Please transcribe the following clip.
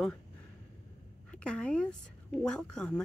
Hi guys, welcome.